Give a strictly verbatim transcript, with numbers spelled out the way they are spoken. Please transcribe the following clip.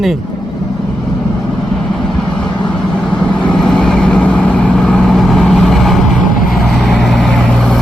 Ni.